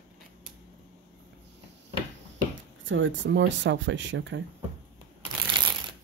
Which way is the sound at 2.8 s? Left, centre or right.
Right.